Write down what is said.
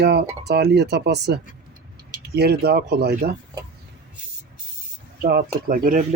Yağ tahliye tapası yeri daha kolay da rahatlıkla görebilir.